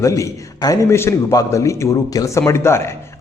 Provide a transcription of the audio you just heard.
Animation ವಿಭಾಗದಲ್ಲಿ ಇವರು ಕೆಲಸ ಮಾಡಿದ್ದಾರೆ.